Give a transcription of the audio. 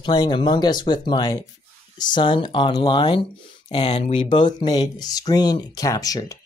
Playing Among Us with my son online, and we both made screen captured.